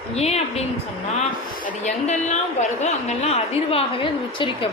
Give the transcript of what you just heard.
ஏன் அப்படின்னு சொன்னால் அது எங்கெல்லாம் வருதோ அங்கெல்லாம் அதிர்வாகவே அது உச்சரிக்கப்படும்.